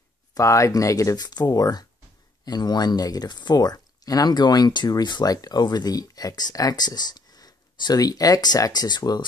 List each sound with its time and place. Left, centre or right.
0.3 s speech: left
1.1 s speech: left